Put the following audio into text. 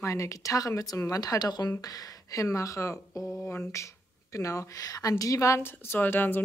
Meine Gitarre mit so einer Wandhalterung hinmache und genau, an die Wand soll dann so